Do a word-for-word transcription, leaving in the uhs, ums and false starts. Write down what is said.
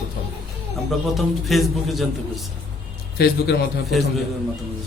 প্রথম? আমরা প্রথম ফেসবুকে জানতে পেরেছি। ফেসবুকের মাধ্যমে প্রথম। ফেসবুকের মাধ্যমে।